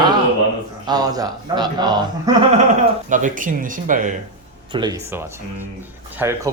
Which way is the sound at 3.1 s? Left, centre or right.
Right.